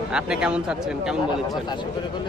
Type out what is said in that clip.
আপনি কেমন চাচ্ছেন, কেমন বলেছেন?